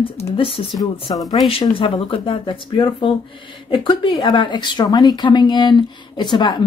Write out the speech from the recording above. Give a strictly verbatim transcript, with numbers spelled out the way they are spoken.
This is to do with celebrations. Have a look at that. That's beautiful. It could be about extra money coming in. It's about